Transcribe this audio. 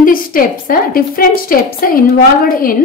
The steps, different steps involved in.